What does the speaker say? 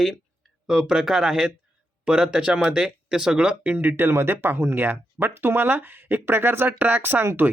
प्रकार आहेत परत त्याच्यामध्ये, ते सगळं इन डिटेलमध्ये पाहून घ्या. बट तुम्हाला एक प्रकारचा ट्रॅक सांगतोय.